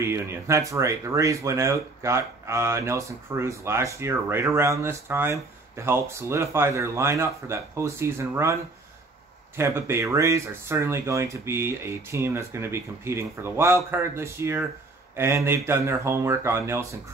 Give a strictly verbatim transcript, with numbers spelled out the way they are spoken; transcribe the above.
Reunion. That's right. The Rays went out, got uh, Nelson Cruz last year right around this time to help solidify their lineup for that postseason run. Tampa Bay Rays are certainly going to be a team that's going to be competing for the wild card this year, and they've done their homework on Nelson